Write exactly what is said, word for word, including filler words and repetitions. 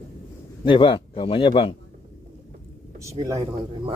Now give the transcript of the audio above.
Nih Bang, gamannya Bang. Bismillahirrahmanirrahim.